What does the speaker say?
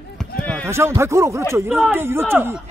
자, 다시 한번 발코로 그렇죠. 이런 게 유력적이.